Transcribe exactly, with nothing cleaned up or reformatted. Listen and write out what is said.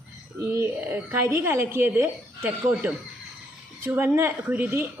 ഈ കരി കലക്കിയത് തെക്കോട്ടും ചുവന്ന കുരുതി.